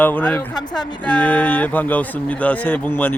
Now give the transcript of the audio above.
오늘 아유, 감사합니다. 예, 반갑습니다. 새해 복 많이.